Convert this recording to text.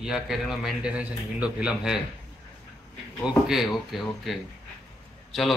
किया कैरियर में maintenance and window film है। Okay okay okay, चलो।